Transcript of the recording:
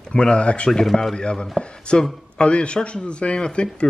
when I actually get them out of the oven. So are the instructions the same? I think